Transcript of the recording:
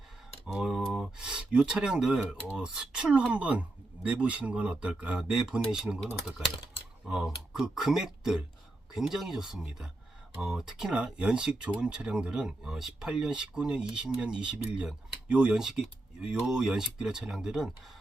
요 차량들 수출로 한번 내보시는 건 어떨까요? 내보내시는 건 어떨까요? 그 금액들 굉장히 좋습니다. 특히나 연식 좋은 차량들은 18년, 19년, 20년, 21년 요 연식들의 차량들은